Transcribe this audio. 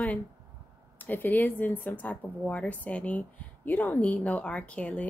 If it is in some type of water setting, you don't need no R. Kelly.